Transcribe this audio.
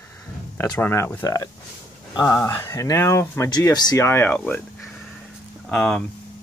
That's where I'm at with that. And now my GFCI outlet.